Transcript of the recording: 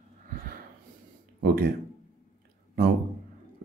Okay, now.